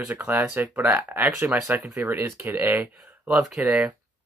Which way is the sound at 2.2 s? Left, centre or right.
Right.